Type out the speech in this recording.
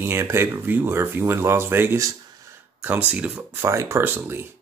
Pay-per-view, or if you in Las Vegas, come see the fight personally.